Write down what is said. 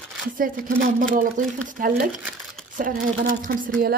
حسيتها كمان مرة لطيفة تتعلق. سعرها يا بنات 5 ريالات.